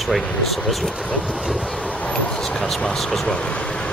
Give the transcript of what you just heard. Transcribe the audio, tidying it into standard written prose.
It's raining, so there's look at them. This is gas mask as well.